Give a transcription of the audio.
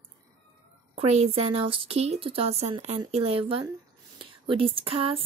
Krzyzanowski 2011, who discussed